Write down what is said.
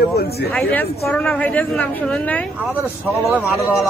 Virus, corona virus নাম শোনেন নাই? আমাদের সকালবেলা মাঠে যাওয়া।